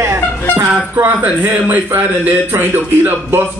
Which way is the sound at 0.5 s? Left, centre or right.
Right.